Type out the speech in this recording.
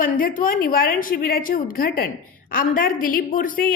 वंध्यत्व निवारण शिबिराचे उद्घाटन आमदार दिलीप बोरसे.